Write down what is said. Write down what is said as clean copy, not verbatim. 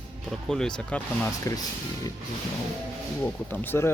Проколюється карта наскрізь і з одного боку там.